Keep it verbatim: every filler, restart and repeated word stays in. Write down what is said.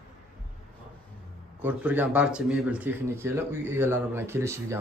Ko'rib turgan barcha mebel texnikalar uy egalari bilan kelishilgan.